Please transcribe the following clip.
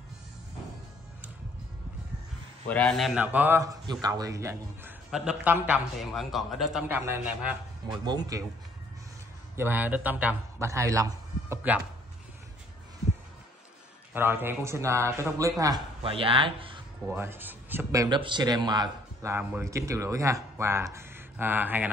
Ngoài ra anh em nào có nhu cầu thì SW800 thì em vẫn còn SW800 đây anh em ha, 14 triệu. Yamaha SW800 325 úp gầm. Rồi thì em cũng xin kết thúc clip ha. Và giá của shop BMW CDM là 19,5 triệu ha, và 2000.